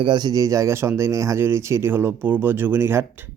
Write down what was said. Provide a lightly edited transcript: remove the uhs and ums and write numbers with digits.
কাছে যে জায়গা সন্ধানে নিয়ে হাজির হয়েছি এটি হলো পূর্ব যোগিনীঘাট।